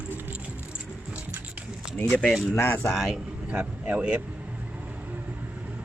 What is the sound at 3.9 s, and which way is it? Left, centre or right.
Speech, right.